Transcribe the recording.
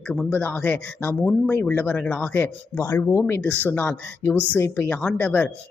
முன்பதாக நாம் உண்மை உள்ளவர்களாக வாழ்வோம் என்று சொன்னால், யோசேப்பை ஆண்டவர்